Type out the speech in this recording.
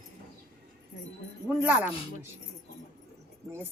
Gundlala म्हणून.